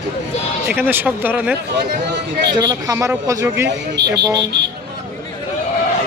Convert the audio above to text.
এখানে সব ধরনের যেগুলো খামার উপযোগী এবং।